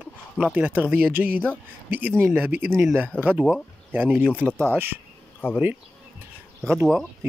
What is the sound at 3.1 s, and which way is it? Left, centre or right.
Speech, centre.